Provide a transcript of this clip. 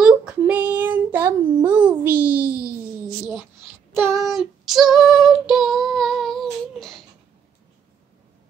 Lukeman the movie. Dun, dun, dun.